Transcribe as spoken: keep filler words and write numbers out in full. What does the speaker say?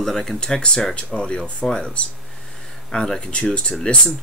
That I can text search audio files, and I can choose to listen.